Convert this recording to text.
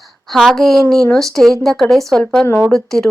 ಹಾಗೆಯೇ ನೀನು ಸ್ಟೇಜ್ನ ಕಡೆ ಸ್ವಲ್ಪ ನೋಡುತ್ತಿರು.